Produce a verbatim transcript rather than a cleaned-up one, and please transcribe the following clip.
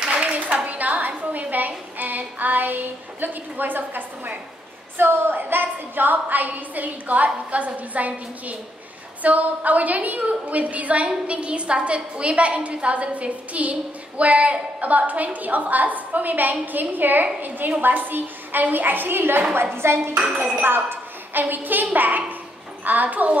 My name is Sabrina, I'm from Maybank and I look into voice of customer. So that's a job I recently got because of design thinking. So our journey with design thinking started way back in two thousand fifteen, where about twenty of us from Maybank came here in J-Novasi and we actually learned what design thinking was about. And we came back uh, to our